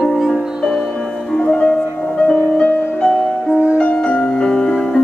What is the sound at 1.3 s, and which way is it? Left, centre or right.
Music, centre.